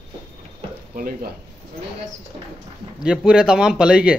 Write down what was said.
पलई का। ये पूरे तमाम पलई के।